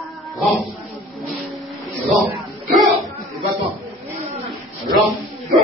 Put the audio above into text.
Rentre. Rentre. Dehors. Et va-t'en. Rentre.